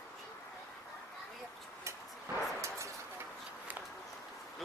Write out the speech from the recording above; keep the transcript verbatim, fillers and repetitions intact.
Ну я почему-то.